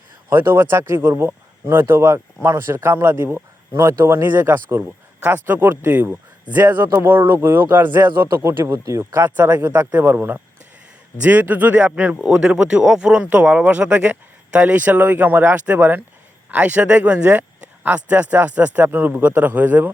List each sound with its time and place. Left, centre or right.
0.3 s a man's voice: right
8.8 s speech: right
9.1 s a man's voice: right